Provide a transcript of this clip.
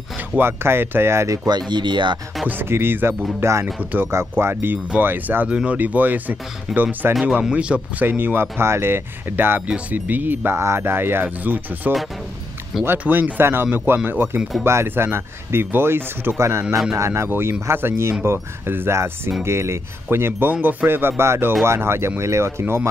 Wakae tayari kwa ajili ya kusikiliza burudani kutoka kwa D-Voice. As you know, D-Voice ndo msanii wa mwisho kusainiwa pale WCB baada ya Zuchu. So watu wengi sana wamekuwa wakimkubali sana D-Voice kutokana na namna anavyoimba hasa nyimbo za Singeli. Kwenye Bongo Flava bado wana hawajamuelewa kinoma.